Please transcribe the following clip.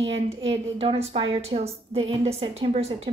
And it don't expire till the end of September